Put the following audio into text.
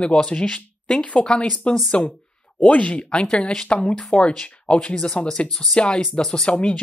Negócio, a gente tem que focar na expansão. Hoje, a internet está muito forte, a utilização das redes sociais, da social media.